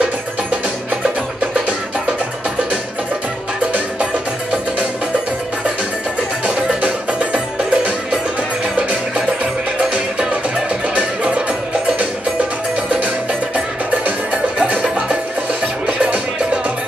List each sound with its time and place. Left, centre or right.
1.4 s music: right
4.0 s music: right
6.8 s music: right
14.6 s music: right